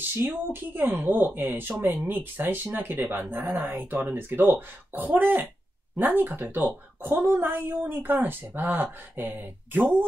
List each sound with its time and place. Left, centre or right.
0.2 s speech: right